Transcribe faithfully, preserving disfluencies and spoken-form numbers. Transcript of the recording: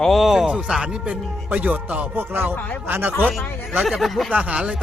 ซึ่งสุสานนี่เป็นประโยชน์ต่อพวกเราอนาคตเราจะเป็นมุกดาหารอะไร